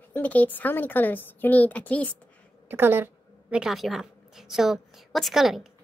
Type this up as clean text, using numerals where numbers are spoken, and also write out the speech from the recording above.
Indicates how many colors you need at least to color the graph you have. So what's coloring?